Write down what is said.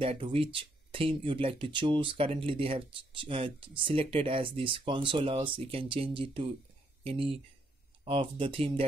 That which theme you'd like to choose. Currently they have selected as this Consolas. You can change it to any of the theme